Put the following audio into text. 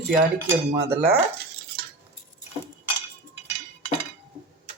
இப்படி அடுக்கிடணும் அதில்.